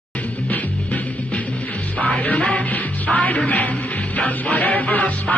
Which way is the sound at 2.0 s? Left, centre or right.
Left.